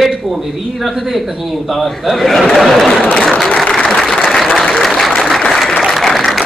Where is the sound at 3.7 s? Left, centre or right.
Centre.